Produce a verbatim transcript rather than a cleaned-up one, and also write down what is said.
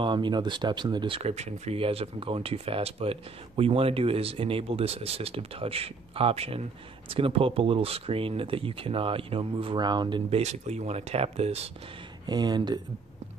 Um, you know, the steps in the description for you guys if I'm going too fast, but what you wanna do is enable this AssistiveTouch option. It's gonna pull up a little screen that you can, uh, you know, move around, and basically you wanna tap this, and